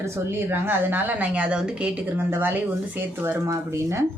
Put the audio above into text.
சொல்லிடுறாங்க. அதனால நீங்கள் அதை வந்து கேட்டுக்கிறங்க, இந்த வளைவு வந்து சேர்த்து வருமா அப்படின்னு.